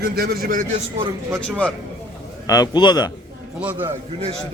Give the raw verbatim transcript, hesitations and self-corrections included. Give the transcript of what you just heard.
Bugün Demirci Belediyespor'un maçı var. Ha, Kula'da. Kula'da, Güneşli'de.